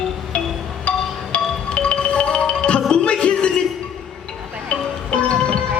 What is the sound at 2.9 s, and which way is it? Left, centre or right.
Music, left.